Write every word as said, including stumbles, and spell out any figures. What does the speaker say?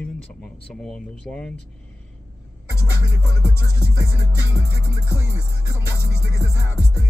Something, something along those lines. You rapping in front of a church cause you facing a demon. Take them to cleanness, cause I'm watching these niggas, that's how I be staying.